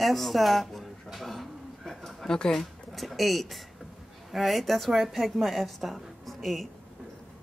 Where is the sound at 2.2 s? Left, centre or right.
Left.